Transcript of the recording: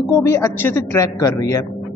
को भी अच्छे से ट्रैक कर रही है।